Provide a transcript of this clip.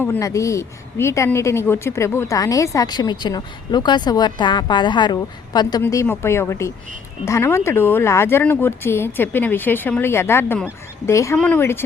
ఉన్నది. వీటన్నిటిని గూర్చి ప్రభువు తానే సాక్ష్యమిచ్చెను. లూకా సువార్త 16:19-31. ధనవంతుడు లాజరును గూర్చి చెప్పిన విశేషములు యథార్థము. దేహమును విడిచిన.